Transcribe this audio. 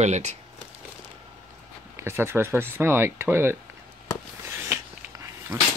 Toilet. Guess that's what it's supposed to smell like. Toilet. Let's